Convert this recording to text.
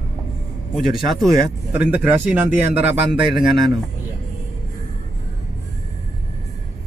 Oh, jadi satu ya, terintegrasi nanti antara pantai dengan anu. Iya.